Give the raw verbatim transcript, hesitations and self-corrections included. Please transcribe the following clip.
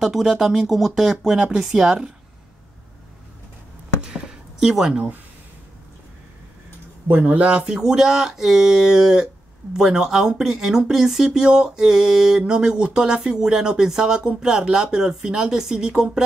Estatura también, como ustedes pueden apreciar. Y bueno, bueno, la figura, eh, bueno, a un, en un principio eh, no me gustó la figura, no pensaba comprarla, pero al final decidí comprar.